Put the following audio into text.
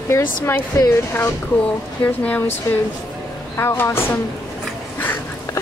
Here's my food. How cool. Here's Naomi's food. How awesome.